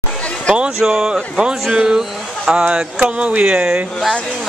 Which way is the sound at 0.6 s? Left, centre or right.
Centre.